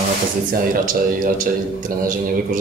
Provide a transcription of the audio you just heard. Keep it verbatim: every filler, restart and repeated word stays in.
Pozycja i raczej, raczej trenerzy nie wykorzystują.